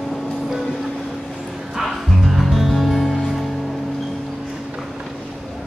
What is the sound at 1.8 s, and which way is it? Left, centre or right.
Music, centre.